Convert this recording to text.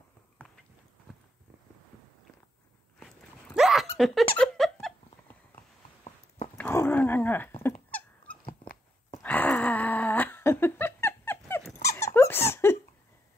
Oops.